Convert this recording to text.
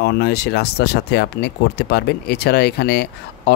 অনায়াসে রাস্তার সাথে আপনি করতে পারবেন। এছাড়া এখানে।